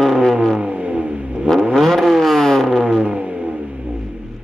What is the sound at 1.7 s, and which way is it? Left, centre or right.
Vehicle, centre.